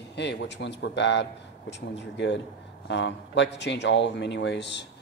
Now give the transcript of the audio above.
Hey, which ones were bad, which ones were good. I like to change all of them anyways.